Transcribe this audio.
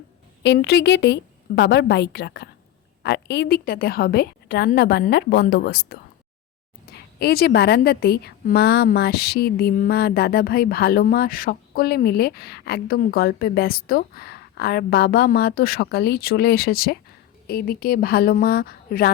Entry গেটেই বাবার bike রাখা, আর এই দিকটাতে হবে রান্না বান্নার বন্দোবস্ত। এই যে বারান্দাতেই মা, মাসি, দিম্মা, দাদাভাই, ভালো মা সকলে মিলে একদম গল্পে ব্যস্ত। আর বাবা মা তো সকালেই চলে এসেছে। এইদিকে ভালো মা।